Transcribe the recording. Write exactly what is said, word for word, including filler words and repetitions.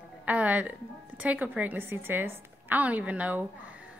Uh, take a pregnancy test. I don't even know.